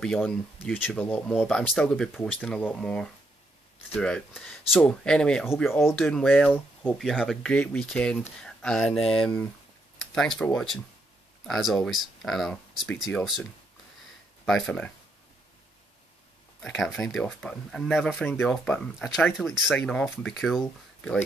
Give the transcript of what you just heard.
Be on YouTube a lot more, but I'm still going to be posting a lot more throughout. So anyway, I hope you're all doing well. Hope you have a great weekend, and thanks for watching, as always, and I'll speak to you all soon. Bye for now. I can't find the off button. I never find the off button. I try to like sign off and be cool, be like,